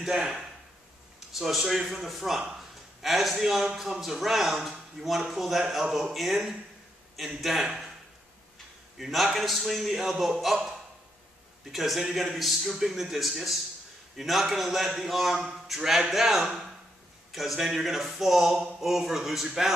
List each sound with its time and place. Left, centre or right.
0.0 s a man's voice: centre
8.9 s a man's voice: centre
11.7 s a man's voice: centre